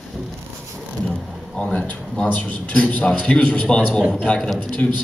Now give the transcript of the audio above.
You know, on that Monsters of Tube Socks. He was responsible for packing up the tube